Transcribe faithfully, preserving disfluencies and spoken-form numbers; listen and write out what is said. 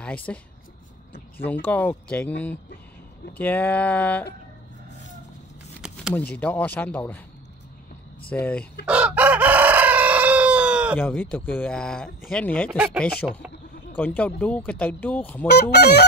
Nice. Dùng có chuyện cái mình chỉ đó ở sáng đầu rồi. Sẽ giờ ví dụ cái à hiện nay cái special còn cho đu cái tàu đu không có đu.